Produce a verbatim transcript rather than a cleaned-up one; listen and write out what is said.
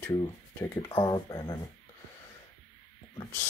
To take it out and then put it.